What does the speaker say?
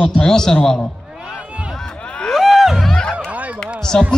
થયો સરવાળો. સપનું.